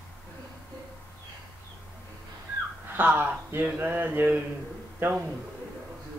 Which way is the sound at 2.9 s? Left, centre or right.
Right.